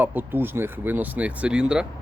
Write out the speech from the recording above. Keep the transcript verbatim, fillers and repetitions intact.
Потужних виносних циліндра.